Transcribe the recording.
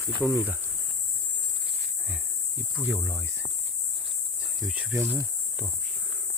이쁩니다. 예, 이쁘게 올라와 있어요. 자, 이 주변을 또.